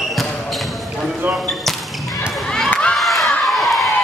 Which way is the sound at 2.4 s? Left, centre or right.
Centre.